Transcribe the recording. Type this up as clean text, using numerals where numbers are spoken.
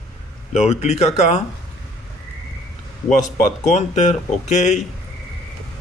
Le doy clic acá. WhatsApp Counter, ok.